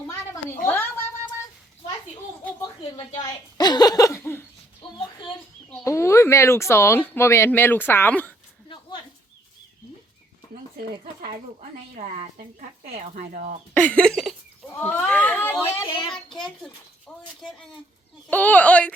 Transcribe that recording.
มาได้บางนี่เบิ่งเบิ่งเบิ่งเบิ่ง ว่าสิอุ้มอุ้มเมื่อคืนมาจอย อุ้มเมื่อคืน อุ้ยแม่ลูกสองบ่แม่นแม่ลูกสาม น้องอ้วน น้องเสือเขาถ่ายรูปเอาในล่ะจังคักแก้วให้ดอก โอ้ยเจ็บแค้นสุดโอ้ยแค้นอะไร โอ้ยโอ้ย